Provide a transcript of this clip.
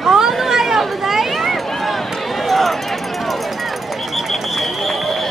All the way over there?